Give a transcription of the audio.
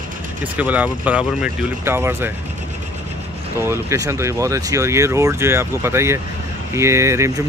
इसके बराबर में ट्यूलिप टावर्स है। तो लोकेशन तो ये बहुत अच्छी है। और ये रोड जो है आपको पता ही है, ये रिमझिम।